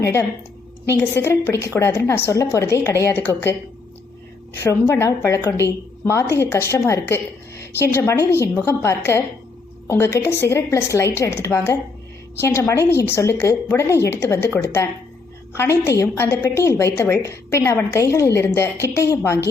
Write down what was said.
அவனிடம், நீங்க சிகரெட் பிடிக்கக்கூடாதுன்னு நான் சொல்ல போறதே கிடையாது கொக்கு. ரொம்ப நாள் பழக்கண்டி, மாத்திக்க கஷ்டமா இருக்கு என்ற மனைவியின் முகம் பார்க்க, உங்ககிட்ட cigarette plus lighter எடுத்துட்டு வாங்க என்ற மனைவியின் சொல்லுக்கு உடனே எடுத்து வந்து கொடுத்தான். அனைத்தையும் அந்த பெட்டியில் வைத்தவள் பின் அவன் கைகளில் இருந்த கிட்டையும் வாங்கி.